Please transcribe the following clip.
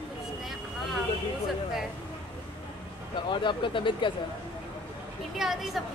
कुछ नया, हाँ, हो सकता है। तो और आपका तबीयत कैसा है? इंडिया आते ही सब।